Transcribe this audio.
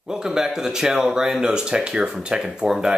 Welcome back to the channel. Ryan Knows Tech here from TechInformed.